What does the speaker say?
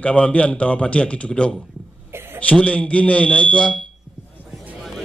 Nikamwambia nitawapatia kitu kidogo. Shule ingine inaitwa.